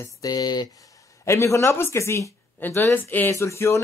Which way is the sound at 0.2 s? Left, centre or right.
Left.